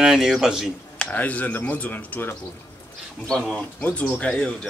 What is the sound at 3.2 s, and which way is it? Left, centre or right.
Speech, centre.